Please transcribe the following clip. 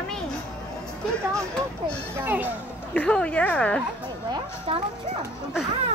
Me. See Donald Trump is down there. Oh yeah. Wait, where? Donald Trump.